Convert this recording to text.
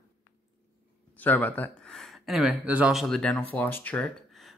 Sorry about that. Anyway, there's also the dental floss trick,